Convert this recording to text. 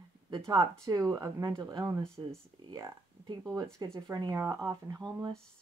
The top two of mental illnesses, yeah, people with schizophrenia are often homeless.